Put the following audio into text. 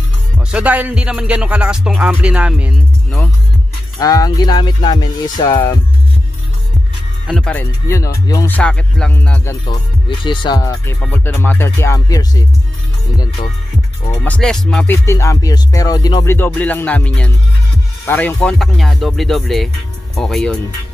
Oh, so dahil hindi naman ganun kalakas tong ampli namin, no? Ang ginamit namin is ano pa rin, yun, no, yung socket lang na ganto, which is capable to ng mga 30 amperes eh, yung ganto. O mas less, mga 15 amperes, pero dinoble-doble lang namin yan para yung contact niya doble-doble, okay yun.